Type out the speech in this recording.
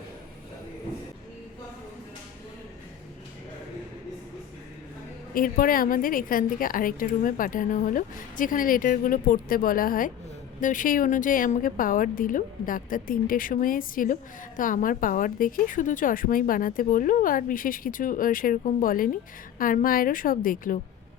এরপরে আমাদের এখান থেকে আরেকটা রুমে পাঠানো হলো, যেখানে লেটারগুলো পড়তে বলা হয়। তো সেই অনুযায়ী আমাকে পাওয়ার দিল। ডাক্তার 3টের সময় এসেছিলো, তো আমার পাওয়ার দেখে শুধু চশমাই বানাতে বললো, আর বিশেষ কিছু সেরকম বলেনি। আর মায়েরও সব দেখলো।